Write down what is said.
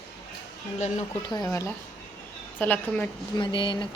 म्हणलं नको ठेवायला. चला, कमेंटमध्ये नक्की.